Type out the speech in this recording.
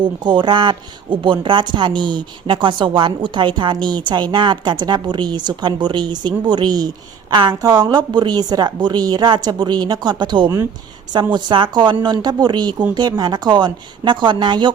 มิ โคราช อุบลราชธานี นครสวรรค์ อุทัยธานี ชัยนาท กาญจนบุรี สุพรรณบุรี สิงห์บุรี อ่างทอง ลพบุรี สระบุรี ราชบุรี นครปฐม สมุทรสาคร นนทบุรี กรุงเทพมหานคร นครนายก